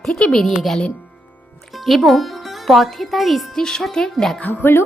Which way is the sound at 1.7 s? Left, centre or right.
Centre.